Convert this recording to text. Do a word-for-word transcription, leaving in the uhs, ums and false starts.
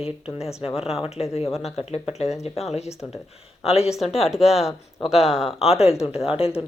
అయ్యట్టుంది, అసలు ఎవరు రావట్లేదు, ఎవరు నాకు కట్లు ఇప్పట్లేదు అని చెప్పి ఆలోచిస్తుంటుంది. ఆలోచిస్తుంటే అటుగా ఒక ఆటో వెళ్తుంటుంది. ఆటో వెళ్తుంటే.